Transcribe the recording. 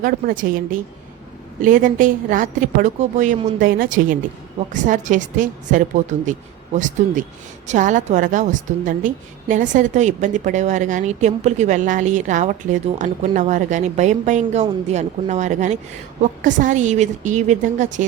గడుపున చేయండి, లేదంటే రాత్రి పడుకోబోయే ముందైనా చేయండి. ఒకసారి చేస్తే సరిపోతుంది, వస్తుంది, చాలా త్వరగా వస్తుందండి. నెలసరితో ఇబ్బంది పడేవారు కానీ, టెంపుల్కి వెళ్ళాలి రావట్లేదు అనుకున్నవారు కానీ, భయం భయంగా ఉంది అనుకున్నవారు కానీ ఒక్కసారి ఈ విధంగా.